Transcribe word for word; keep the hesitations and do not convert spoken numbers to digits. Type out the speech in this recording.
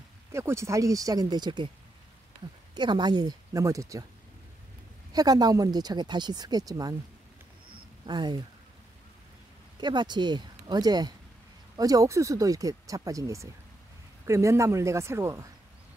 깨꽃이 달리기 시작했는데 저렇게 깨가 많이 넘어졌죠. 해가 나오면 이제 저게 다시 서겠지만, 아유, 깨밭이 어제 어제 옥수수도 이렇게 자빠진 게 있어요. 그래 몇 나무를 내가 새로.